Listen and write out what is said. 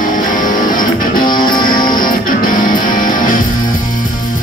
(no speech)